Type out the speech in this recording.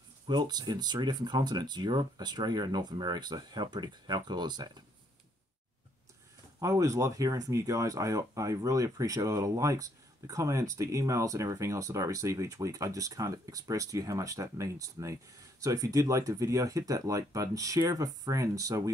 Quilts in three different continents, Europe, Australia, and North America. So how cool is that? I always love hearing from you guys. I really appreciate all the likes, the comments, the emails, and everything else that I receive each week. I just can't express to you how much that means to me. So if you did like the video, hit that like button, share with a friend so we